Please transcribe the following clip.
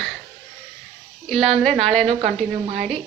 ಇಲ್ಲಾಂದರೆ ನಾಳೆನೂ ಕಂಟಿನ್ಯೂ ಮಾಡಿ.